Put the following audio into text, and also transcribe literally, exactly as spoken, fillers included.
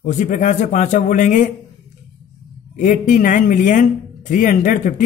उसी प्रकार से पांचवा बोलेंगे eighty nine million three hundred fifty.